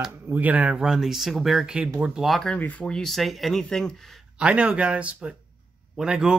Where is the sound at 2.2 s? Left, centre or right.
Centre.